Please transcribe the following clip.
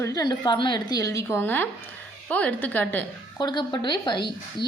சொல்லிட்டு ரெண்டு ஃபார்முலா எடுத்து எழுதிக்கோங்க. இப்போது எடுத்துக்காட்டு கொடுக்கப்பட்டவை.